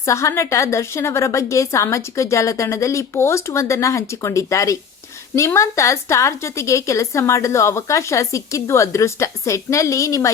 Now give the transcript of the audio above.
ಸಹನಟ ದರ್ಶನ್ ಅವರ ಬಗ್ಗೆ ಸಾಮಾಜಿಕ ಜಾಲತಾಣದಲ್ಲಿ ಪೋಸ್ಟ್ ಒಂದನ್ನು ಹಂಚಿಕೊಂಡಿದ್ದಾರೆ. ನಿಮ್ಮಂತ ಸ್ಟಾರ್ ಜೊತೆಗೆ ಕೆಲಸ ಮಾಡಲು ಅವಕಾಶ ಸಿಕ್ಕಿದ್ದು ಅದೃಷ್ಟ. ಸೆಟ್ನಲ್ಲಿ ನಿಮ್ಮ